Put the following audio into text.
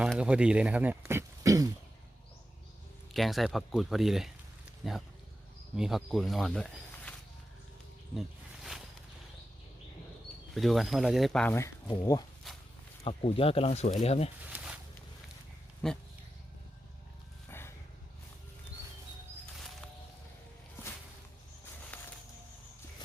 มาก็พอดีเลยนะครับเนี่ย แกงใส่ผักกูดพอดีเลย นะครับ มีผักกูดอ่อนๆด้วย นี่ ไปดูกันว่าเราจะได้ปลาไหมโห ผักกูดยอดกำลังสวยเลยครับเนี่ย เนี่ย